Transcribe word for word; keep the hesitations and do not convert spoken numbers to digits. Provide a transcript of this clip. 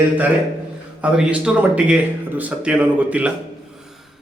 ಹೇಳ್ತಾರೆ. ಆದರೆ ಎಷ್ಟರ ಮಟ್ಟಿಗೆ ಅದು ಸತ್ಯ ನನಗೆ ಗೊತ್ತಿಲ್ಲ.